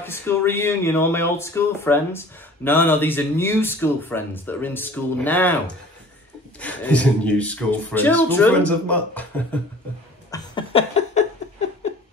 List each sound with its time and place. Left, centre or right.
0.0 s speech: centre
6.6 s speech: centre
10.3 s a sound: centre